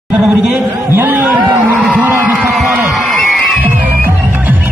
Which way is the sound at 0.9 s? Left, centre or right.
Right.